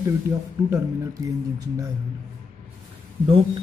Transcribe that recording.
Conductivity of two terminal PN junction diode doped.